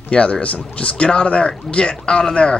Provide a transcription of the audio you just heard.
Yeah, there isn't. Just get out of there! Get out of there!